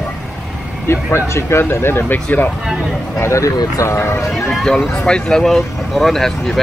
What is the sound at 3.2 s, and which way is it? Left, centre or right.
Speech, left.